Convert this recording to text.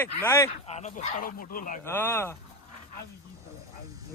નહીં. આનો બસાડો મોટો લાગે. હા.